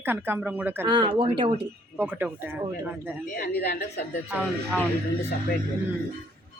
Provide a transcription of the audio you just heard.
కనకాంబరం కూడా కలిపి. ఒకటి ఒకటి. ఒకటి ఒకటి, అదే. అన్ని దాంట్లో సర్దొచ్చు. అవును. రెండు సపరేట్.